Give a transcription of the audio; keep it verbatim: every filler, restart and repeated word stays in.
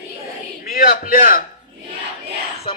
मी आपल्या.